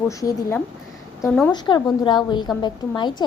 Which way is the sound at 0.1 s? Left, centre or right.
Centre.